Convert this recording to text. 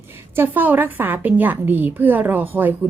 จะเฝ้ารักษาเป็นอย่างดีเพื่อรอคอยคุณ